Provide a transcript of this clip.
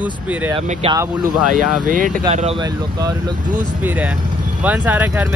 Juice P रहे हैं। अब मैं क्या बोलूँ भाई, यहाँ वेट कर रहा हूँ मैं लोग का और लोग जूस पी रहे हैं। वंश आ रहा है घर में।